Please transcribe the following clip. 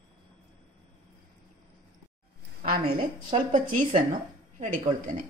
ಆಮೇಲೆ ಸ್ವಲ್ಪ ಚೀಸನ್ನು ರೆಡಿಕೊಳ್ತೇನೆ.